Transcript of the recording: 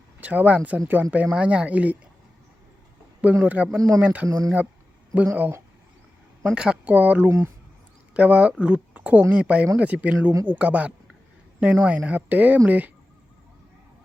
ชาวบ้านสัญจรไปมายากอีหลี เบิ่งรถครับ มันบ่แม่นถนนครับ เบิ่งเอา มันคักกว่าหลุม แต่ว่าหลุดโค้งนี้ไปมันก็สิเป็นหลุมอุกกาบาตน้อยๆนะครับ เต็มเลย